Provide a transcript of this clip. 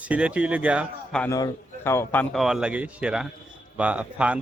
সিলেটি অইলো গিয়া পান খাওয়ার লাগি সেরা, বা পান।